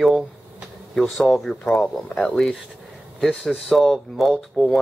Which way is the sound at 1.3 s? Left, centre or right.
Centre.